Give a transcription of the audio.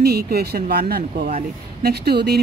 Equation 1 అనుకోవాలి. Next దీని